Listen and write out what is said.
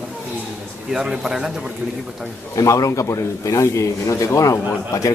Y darle para adelante porque el equipo está bien. ¿Es más bronca por el penal que no te cobran o por patear?